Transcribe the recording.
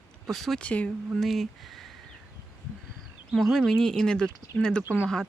По суті, вони могли мені і не допомагати.